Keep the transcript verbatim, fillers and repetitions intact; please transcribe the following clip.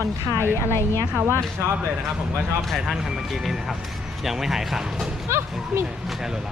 ใครอะไรเงี้ยค่ะว่า ชอบเลยนะครับ ผมก็ชอบไททันคันเมื่อกี้นี้นะครับ ยังไม่หายคัน ไม่ใช่ไม่ใช่รถเรา